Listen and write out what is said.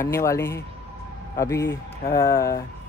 करने वाले हैं अभी।